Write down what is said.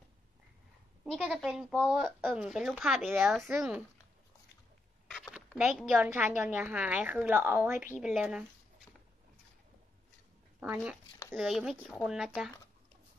นี่ก็จะเป็นโป๊เป็นรูปภาพอีกแล้ว ซึ่ง แบ็กยอนชานยอนเนี่ยหาย คือเราเอาให้พี่ไปแล้วนะ ตอนเนี้ยเหลืออยู่ไม่กี่คนนะจ๊ะ